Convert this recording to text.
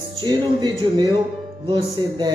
Assistir um vídeo meu, você